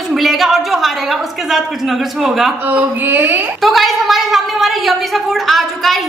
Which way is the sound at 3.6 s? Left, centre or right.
Centre.